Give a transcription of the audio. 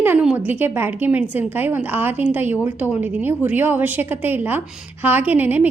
ನಾನು ಮೊದಲಿಗೆ ಬ್ಯಾಡಗಿ ಮೆಣಸಿನ್ಕಾಯಿ ಒಂದು 6ರಿಂದ 7 ತೊಗೊಂಡಿದ್ದೀನಿ. ಹುರಿಯೋ ಅವಶ್ಯಕತೆ ಇಲ್ಲ, ಹಾಗೇನೇ.